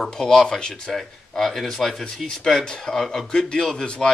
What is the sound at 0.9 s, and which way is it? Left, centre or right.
Speech, centre.